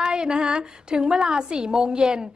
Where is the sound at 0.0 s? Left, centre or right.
Right.